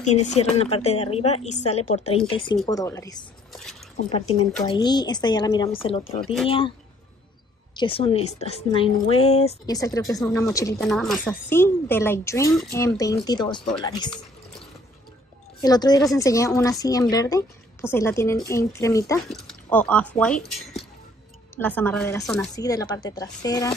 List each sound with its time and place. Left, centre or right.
0.3 s a woman's voice: left
7.7 s a woman's voice: centre
10.8 s a woman's voice: centre
15.6 s a woman's voice: centre
21.5 s a woman's voice: centre